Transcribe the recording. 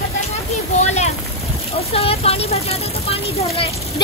खतरनाक ये बॉल है, उसमें पानी भर जाता है तो पानी धरना है।